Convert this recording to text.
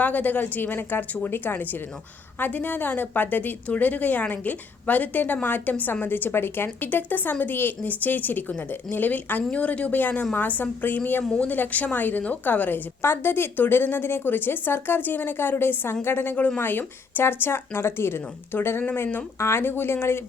അപാകതകൾ ജീവനക്കാർ ചൂണ്ടിക്കാണിച്ചിരുന്നു. അതിനാലാണ് പദ്ധതി തുടരുകയാണെങ്കിൽ വരുത്തേണ്ട മാറ്റം സംബന്ധിച്ച് പഠിക്കാൻ വിദഗ്ധ സമിതിയെ നിശ്ചയിച്ചിരിക്കുന്നത്. നിലവിൽ 500 രൂപയാണ് മാസം പ്രീമിയം. 3 ലക്ഷമായിരുന്നു കവറേജ്. പദ്ധതി തുടരുന്നതിനെക്കുറിച്ച് സർക്കാർ ജീവനക്കാരുടെ സംഘടനകളുമായും ചർച്ച നടത്തിയിരുന്നു. തുടരണമെന്നും ആനുകൂല്യങ്ങളിൽ